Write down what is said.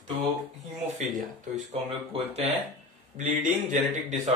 तो हीमोफीलिया, तो इसको हम लोग बोलते हैं bleeding genetic disorder.